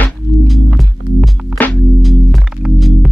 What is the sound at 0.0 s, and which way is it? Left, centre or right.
Music, centre.